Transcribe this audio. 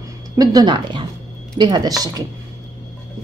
مدن عليها بهذا الشكل.